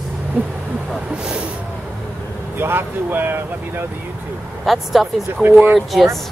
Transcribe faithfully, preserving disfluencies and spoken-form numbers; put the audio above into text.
You'll have to uh, let me know the YouTube. That stuff is gorgeous.